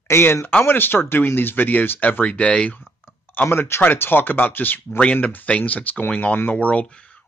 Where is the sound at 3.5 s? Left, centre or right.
Left.